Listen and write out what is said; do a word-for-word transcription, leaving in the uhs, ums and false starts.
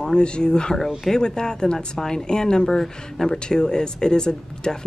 Long as you are okay with that, then that's fine. And number number two is it is a definite.